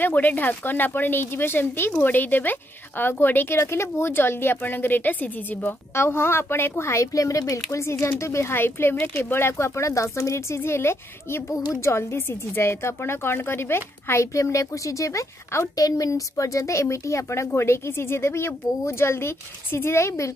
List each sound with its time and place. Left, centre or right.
0.0 s speech: left
5.9 s a woman's voice: left
6.8 s a woman's voice: left